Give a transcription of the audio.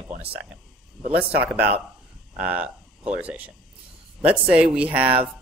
In a second. But let's talk about polarization. Let's say we have